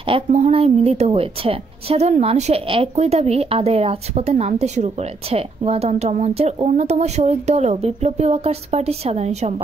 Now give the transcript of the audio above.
এক মোহনায় মিলিত হয়েছে। সাধারণ মানুষের একই দাবি আদায়ে রাজপথে নামতে শুরু করেছে। গণতন্ত্র মঞ্চের অন্যতম শরিক দল ও বিপ্লবী ওয়ার্কার্স পার্টির সাধারণ সম্পাদক।